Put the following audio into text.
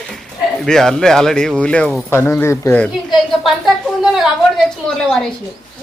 ఇది అల్లే ఆల్రెడీ ఊళ్ళో పని ఉంది. ఇంకా పని తక్కువ ఉందో నాకు అవార్డు తెచ్చి మోర్లే వారేసి.